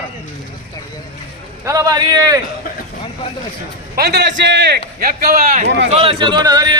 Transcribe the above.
चला, भारी आहे. 1551, 1600, 2000.